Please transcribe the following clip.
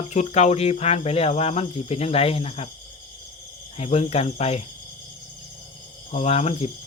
ชุดเก่าที่ผ่านไปแล้วว่ามันสิเป็นจั่งใดนะครับ ให้เบิ่งกันไป เพราะว่ามันสิ